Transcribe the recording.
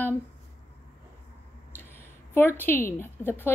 14. The